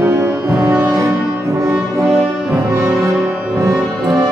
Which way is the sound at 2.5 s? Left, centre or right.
Right.